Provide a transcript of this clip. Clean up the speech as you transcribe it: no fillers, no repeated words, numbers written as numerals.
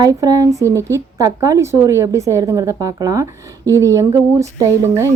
Hi friends, இன்றைக்கி தக்காளி சோறு எப்படி செய்கிறதுங்கிறத பார்க்கலாம். இது எங்கள் ஊர் ஸ்டைலுங்க.